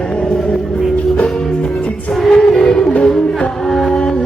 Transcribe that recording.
ที่เธอน้ำตา